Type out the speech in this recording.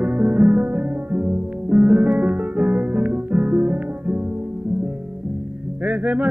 Es